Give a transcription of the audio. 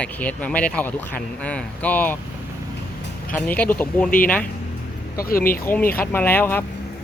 เคสมันไม่ได้เท่ากับทุกคัน ก็ คันนี้ก็ดูสมบูรณ์ดีนะ ก็คือมีโค้งมีคลัตช์มาแล้วครับ